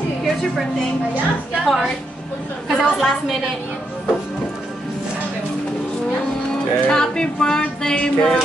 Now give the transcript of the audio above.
Here's your birthday card, because it was last minute. Happy birthday, Mom.